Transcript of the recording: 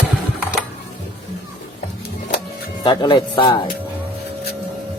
Start ulit, start.